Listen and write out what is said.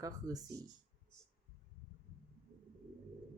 ก็คือ 4